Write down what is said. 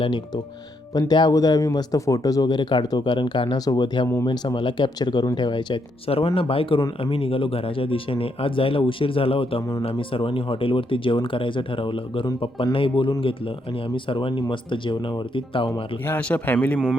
निघतो. पण त्या अगोदर आम्ही मस्त फोटोज वगैरे काढतो, कारण कान्हासोबत ह्या मुमेंट्स आम्हाला कॅप्चर करून ठेवायच्या आहेत. सर्वांना बाय करून आम्ही निघालो घराच्या दिशेने. आज जायला उशीर झाला होता, म्हणून आम्ही सर्वांनी हॉटेलवरती जेवण करायचं ठरवलं. घरून पप्पांनाही बोलून घेतलं आणि आम्ही सर्वांनी मस्त जेवणावरती ताव मारला. ह्या अशा फॅमिली मुमेंट.